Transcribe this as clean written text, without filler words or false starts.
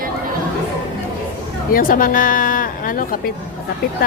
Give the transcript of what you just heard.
Yung sa mga ano, kapitan.